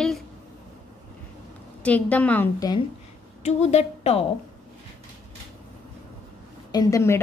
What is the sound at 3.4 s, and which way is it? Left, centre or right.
Speech, left.